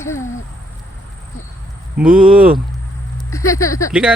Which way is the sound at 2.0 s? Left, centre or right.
Centre.